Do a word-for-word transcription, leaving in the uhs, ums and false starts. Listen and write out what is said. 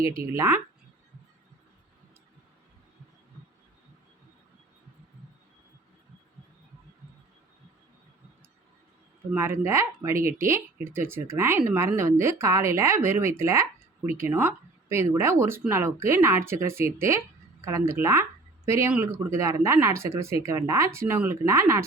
வடிகட்டிக்கலாம். இப்போ மருந்தை வடிகட்டி எடுத்து வச்சுருக்கிறேன். இந்த மருந்தை வந்து காலையில் வெறும் வயிற்றுல குடிக்கணும். இப்போ இது கூட ஒரு ஸ்பூன் அளவுக்கு நாட்டு சர்க்கரை சேர்த்து கலந்துக்கலாம். பெரியவங்களுக்கு கொடுக்கறதா இருந்தால் நாட்டு சர்க்கரை சேர்க்க வேண்டாம், சின்னவங்களுக்குனா நாட்டு.